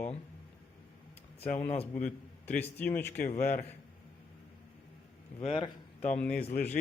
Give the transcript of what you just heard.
Це у нас будуть три стіночки, вверх, вверх, там низ лежить.